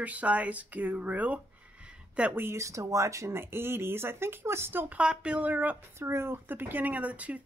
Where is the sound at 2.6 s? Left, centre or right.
Right.